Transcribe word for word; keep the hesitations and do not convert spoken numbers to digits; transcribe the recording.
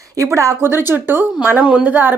ఇప్పుడు ఆ కుదురు చుట్టూ మనం ముందుగా.